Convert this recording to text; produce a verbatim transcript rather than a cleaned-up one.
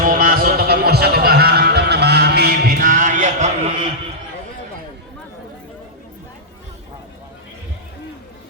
उमासुतकमूषकवाहनं तं नमामि विनायकम्.